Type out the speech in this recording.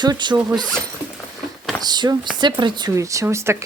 Що чогось, що все працює. Ось таке.